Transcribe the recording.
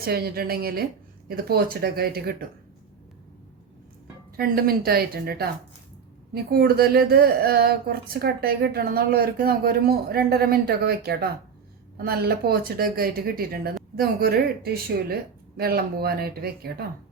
കഴിഞ്ഞിട്ടുണ്ടെങ്കിൽ ഇത് പോച്ചഡൊക്കെ ആയിട്ട് കിട്ടും. 2 മിനിറ്റ് ആയിട്ടുണ്ട് കേട്ടോ. ഇനി കൂടുതൽ ഇത് കുറച്ച് കട്ടായി കിട്ടണം എന്നുള്ളവർക്ക് നമുക്കൊരു 2.5 മിനിറ്റൊക്കെ വെക്കാം കേട്ടോ. നല്ല പോച്ചഡ് എഗ്ഗായിട്ട് കിട്ടിയിട്ടുണ്ട്. ഇത് നമുക്കൊരു ടിഷ്യൂവിൽ വെള്ളം പോകാനായിട്ട് വെക്കാം കേട്ടോ.